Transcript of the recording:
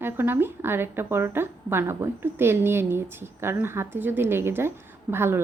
এখন আমি আর একটা পরোটা বানাবো। একটু তেল নিয়ে নিয়েছি, কারণ হাতে যদি লেগে যায় ভালো।